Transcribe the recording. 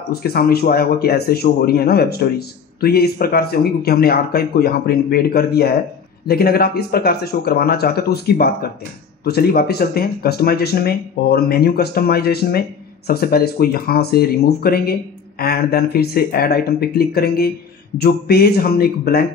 उसके सामने शो आया होगा कि ऐसे शो हो रही है ना वेब स्टोरीज, तो ये इस प्रकार से होगी क्योंकि हमने आर्काइव को यहाँ पर इन्वेड कर दिया है। लेकिन अगर आप इस प्रकार से शो करवाना चाहते हो तो उसकी बात करते हैं। तो चलिए वापस चलते हैं कस्टमाइजेशन में और मेन्यू कस्टमाइजेशन में। सबसे पहले इसको यहाँ से रिमूव करेंगे एंड then फिर से ऐड आइटम पे क्लिक करेंगे। जो पेज हमने एक ब्लैंक